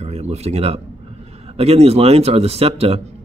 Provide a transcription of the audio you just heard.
Sorry, I'm lifting it up. Again, these lines are the septa.